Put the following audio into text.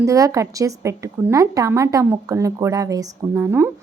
ముందుగా కట్ చేసి పెట్టుకున్న టమాటా ముక్కల్ని కూడా వేసుకున్నాను.